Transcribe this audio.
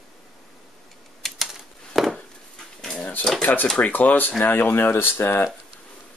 And so it cuts it pretty close. Now you'll notice that